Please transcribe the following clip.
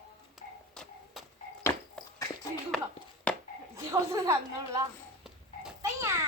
이거 봐. 너는 안 놀라. 빵야.